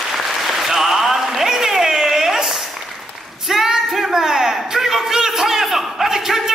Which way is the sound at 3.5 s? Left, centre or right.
Centre.